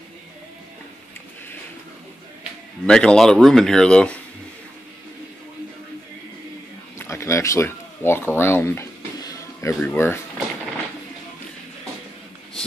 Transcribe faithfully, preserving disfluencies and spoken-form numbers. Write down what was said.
Making a lot of room in here, though. I can actually walk around everywhere. This